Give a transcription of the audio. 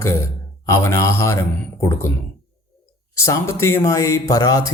അവൻ ആഹാരം കൊടുക്കുന്നു. സാമ്പത്തികമായി.